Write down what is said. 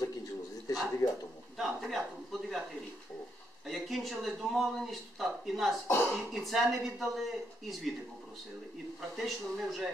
Закінчилось? У 2009-му. Так, по 9 рік. О. А як кінчилась домовленість, то так, і нас і це не віддали, і звіти попросили. І практично ми вже.